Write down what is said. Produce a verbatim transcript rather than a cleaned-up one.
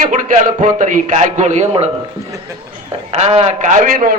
ಹುಡ್ಕಾಡಕ್ ಹೋಗ್ತಾರೆ ಈ ಕಾಯಿಗಳು. ಏನ್ ಮಾಡೋದು? ಆ ಕಾವಿ ನೋಡ್.